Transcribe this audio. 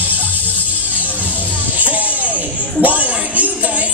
Hey, why aren't you guys